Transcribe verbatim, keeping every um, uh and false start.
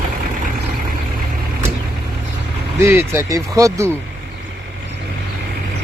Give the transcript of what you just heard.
Дивіться, який в ходу.